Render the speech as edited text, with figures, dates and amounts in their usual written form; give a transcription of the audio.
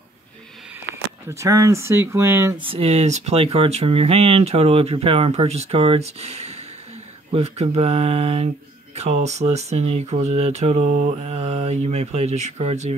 The turn sequence is play cards from your hand, total up your power and purchase cards with combined cost less than or equal to that total. You may play additional cards.